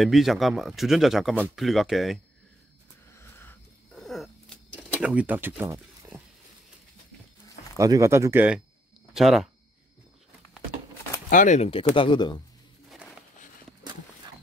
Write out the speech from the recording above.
냄비 잠깐만, 주전자 잠깐만 빌려갈게. 여기 딱 적당하다. 나중에 갖다 줄게. 자라. 안에는 깨끗하거든.